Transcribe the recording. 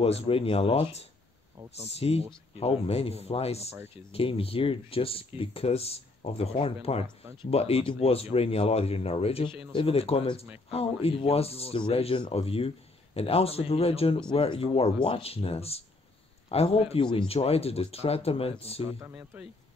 Was raining a lot. See how many flies came here just because of the horn part. But it was raining a lot here in our region. Leave in the comments how it was the region of you and also the region where you are watching us. I hope you enjoyed the treatment.